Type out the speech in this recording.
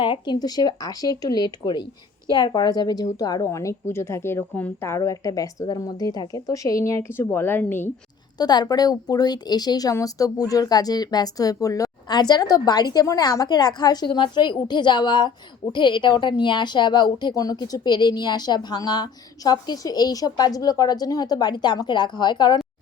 এক, কিন্তু সে আসে একটু লেট করেই। কি আর করা যাবে, যেহেতু আরও অনেক পুজো থাকে এরকম, তারও একটা ব্যস্ততার মধ্যেই থাকে, তো সেই নিয়ে আর কিছু বলার নেই। তো তারপরে পুরোহিত এসেই সমস্ত পুজোর কাজে ব্যস্ত হয়ে পড়লো। আর জানো তো, বাড়িতে মনে হয় আমাকে রাখা হয় শুধুমাত্র এই উঠে যাওয়া, উঠে এটা ওটা নিয়ে আসা, বা উঠে কোনো কিছু পেরে নিয়ে আসা, ভাঙা, সব কিছু এই সব কাজগুলো করার জন্য হয়তো বাড়িতে আমাকে রাখা হয়, কারণ।